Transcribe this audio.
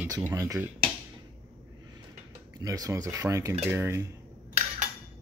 200. Next one's a Frankenberry.